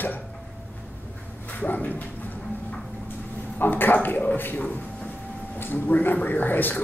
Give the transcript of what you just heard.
From Capio, if you remember your high school.